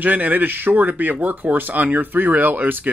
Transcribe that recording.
And it is sure to be a workhorse on your 3-rail O-scale.